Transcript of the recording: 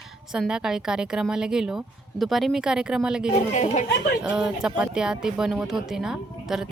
संध्याकाळी कार्यक्रमाला गेलो. दुपारी मी कार्यक्रमाला गेले होते. चपात्या ते बनवत होते ना, तर.